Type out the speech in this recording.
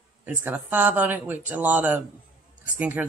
It's got a 5 on it, which a lot of skincare